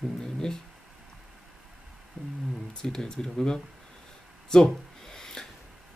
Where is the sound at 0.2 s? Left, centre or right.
Centre.